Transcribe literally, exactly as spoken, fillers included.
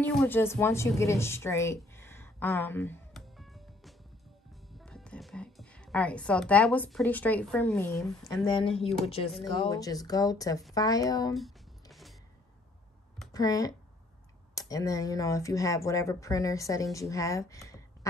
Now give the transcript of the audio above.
You would just, once you get it straight, um, put that back. All right, so that was pretty straight for me. And then you would just go, you would just go to File, Print, and then, you know, if you have whatever printer settings you have.